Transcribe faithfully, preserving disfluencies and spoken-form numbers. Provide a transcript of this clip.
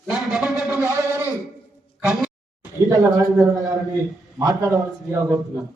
నాకు double bedroom కావాలి కానీ ఈటల రాజేందర్ గారిని మాట్లాడవలసిందిగా కోరుతున్నాను.